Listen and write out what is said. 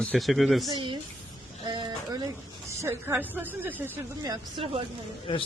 Teşekkür ederiz. Biz de iyiyiz. Öyle karşılaşınca şaşırdım ya, kusura bakmayın.